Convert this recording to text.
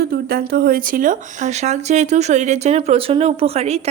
দুর্দান্ত হয়েছিল। আর শাক যেহেতু শরীরের জন্য প্রচণ্ড উপকারী।